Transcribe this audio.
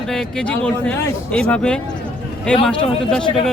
টাকা কেজি বলছে। এইভাবে এই মাছটা হয়তো 150 টাকা।